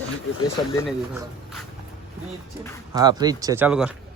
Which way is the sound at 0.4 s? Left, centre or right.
Centre.